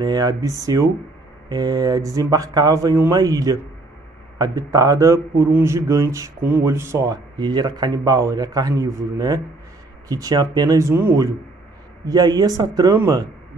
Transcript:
Né, Abiseu desembarcava em uma ilha habitada por um gigante com um olho só. Ele era canibal, era carnívoro, né? Que tinha apenas um olho. E aí essa trama